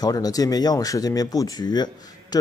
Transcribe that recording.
调整了界面样式、界面布局。这。